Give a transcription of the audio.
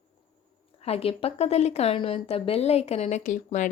ಹಾಗೆ ಪಕ್ಕದಲ್ಲಿ ಕಾಣುವಂಥ bell ಐಕನನ್ನು click ಮಾಡಿ.